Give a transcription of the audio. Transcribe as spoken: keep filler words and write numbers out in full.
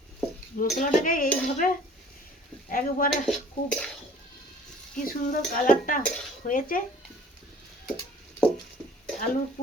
মশলাটাকে এইভাবে একবারে খুব কি সুন্দর কালারটা হয়েছে আলুর।